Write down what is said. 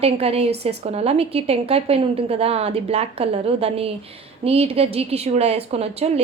టెంకాయనే use చేసుకోనాలా. మీకు ఈ టెంకాయ పైన ఉంటుంది కదా, అది బ్లాక్ కలరు, దాన్ని నీట్గా జీకిషి కూడా వేసుకొనొచ్చు.